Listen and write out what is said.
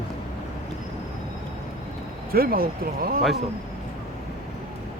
제일 맛없더라. 맛있어.